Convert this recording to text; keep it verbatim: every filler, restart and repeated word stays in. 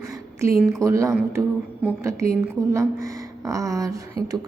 Clean করলাম, একটু মুখটা ক্লিন করলাম আর একটু।